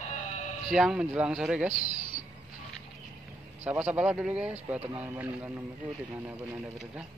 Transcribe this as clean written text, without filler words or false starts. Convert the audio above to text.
Siang menjelang sore guys. Sapa-sapalah dulu guys buat teman-temanku dimanapun Anda berada.